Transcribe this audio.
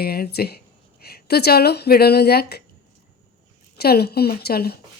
গেছে। তো চলো বেরোনো যাক। চলো মাম্মা চলো।